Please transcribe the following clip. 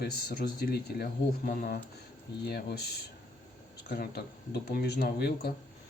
З розділителя Гофмана є ось, скажімо так, допоміжна вилка.